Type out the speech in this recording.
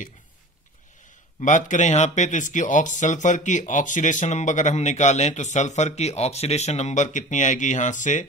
बात करें यहाँ पे तो इसकी सल्फर की ऑक्सीडेशन नंबर अगर हम निकालें तो सल्फर की ऑक्सीडेशन नंबर कितनी आएगी यहां से?